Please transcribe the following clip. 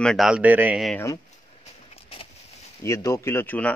में डाल दे रहे हैं हम। ये 2 किलो चूना।